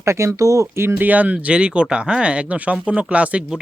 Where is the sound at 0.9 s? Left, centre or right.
Right.